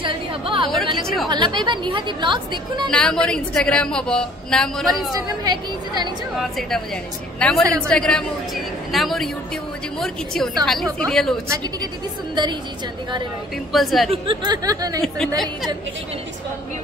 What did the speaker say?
ଜଲ୍ଦି ହବ। ଆପଣମାନଙ୍କର ଭଲ ପାଇବା ନିହାତି। ବ୍ଲଗ୍ସ ଦେଖୁନାହାନ୍ତି? ନା ମୋର ଇନଷ୍ଟାଗ୍ରାମ ହବ, ନା ମୋର ଇନଷ୍ଟାଗ୍ରାମ ହ୍ୟାକ୍ ହେଇଛି, ଜାଣିଛ? ହଁ, ସେଇଟା ମୁଁ ଜାଣିଛି। ନା ମୋର ଇନଷ୍ଟାଗ୍ରାମ ହଉଛି, ନା ମୋର ୟୁଟ୍ୟୁବ ହଉଛି, ମୋର କିଛି ହଉନି, ଖାଲି ସିରିଏଲ ହଉଛି। ବାକି ଟିକେ ଦିଦି ସୁନ୍ଦର ହେଇଯାଇଛନ୍ତି ଘରେ ରହି। ପିମ୍ପଲ୍ସ ବାହାରି। ନାଇଁ, ସୁନ୍ଦର ହେଇଯାଇଛନ୍ତି।